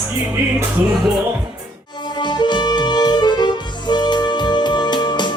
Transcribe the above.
І турбот.